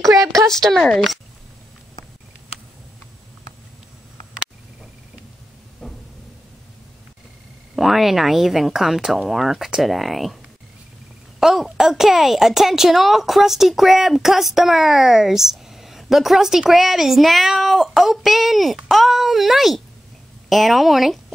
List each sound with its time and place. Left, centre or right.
0.0 s a sound: right
0.5 s speech: centre
7.7 s speech: centre
11.3 s speech: centre